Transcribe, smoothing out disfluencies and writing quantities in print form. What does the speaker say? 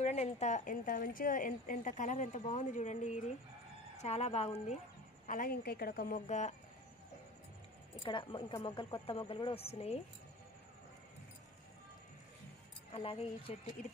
చూడండి ఎంత ఎంత మంచిగా, ఎంత కలర్ ఎంత బాగుంది చూడండి. ఇది చాలా బాగుంది. అలాగే ఇంకా ఇక్కడ ఒక మొగ్గ, ఇక్కడ ఇంకా మొగ్గలు, కొత్త మొగ్గలు కూడా వస్తున్నాయి. అలాగే ఈ చెట్టు ఇది.